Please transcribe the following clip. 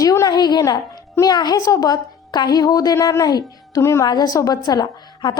जीव नाही घेणार. मी आहे सोबत, काही होऊ देणार नाही. तुम्ही माझ्यासोबत चला आता.